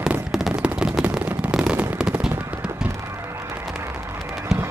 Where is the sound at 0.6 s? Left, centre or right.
Centre.